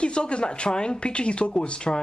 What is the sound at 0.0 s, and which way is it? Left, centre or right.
Speech, centre.